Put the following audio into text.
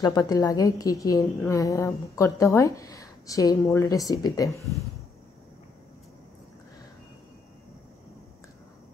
মশলাপাতি লাগে, কি কি করতে হয় সেই মূল রেসিপিতে।